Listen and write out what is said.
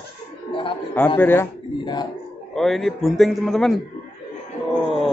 Hampir ya. Iya. Oh, ini bunting teman-teman. Oh.